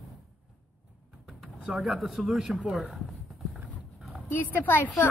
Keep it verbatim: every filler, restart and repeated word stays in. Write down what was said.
So I got the solution for it. Used to play football.